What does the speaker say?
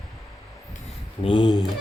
นี่